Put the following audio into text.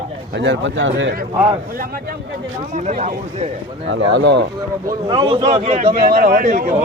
1050 છે. હાલો હાલો. 900. તમે મારા વડીલ.